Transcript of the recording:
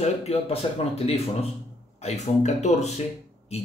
A ver qué va a pasar con los teléfonos iPhone 14 y